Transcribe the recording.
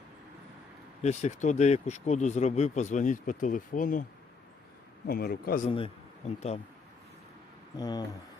Якщо хто деяку шкоду зробив, позвоніть по телефону. Номер указаний вон там.